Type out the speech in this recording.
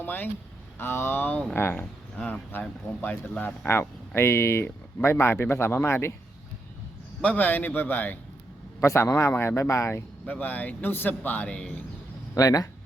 ไหมเอา อ่า ไปผมไปตลาด อ้าวไอ้ bye bye เป็นภาษาพม่าดิ Bye bye นี่ bye bye ภาษาพม่าว่าไง bye bye Bye bye နှုတ်ဆက်ပါတယ် อะไรนะ